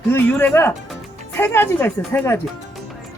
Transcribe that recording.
그 유래가 세 가지가 있어요. 세 가지.